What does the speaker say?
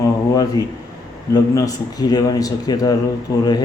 હોવાથી લગ્ન સુખી રહેવાની શક્યતા તો રહે.